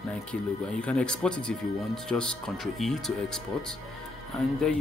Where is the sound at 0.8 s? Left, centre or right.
Centre.